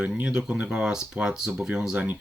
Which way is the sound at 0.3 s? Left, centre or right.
Centre.